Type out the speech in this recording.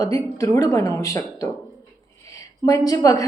अधिक दृढ बनवू शकतो. म्हणजे बघा.